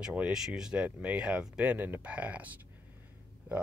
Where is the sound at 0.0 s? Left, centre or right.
Centre.